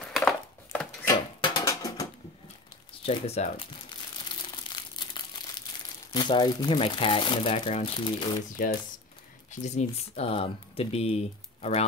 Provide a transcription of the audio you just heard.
So, let's check this out. I'm sorry, you can hear my cat in the background. She just needs to be around.